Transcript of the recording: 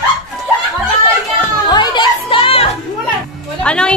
Oy, next na! Anong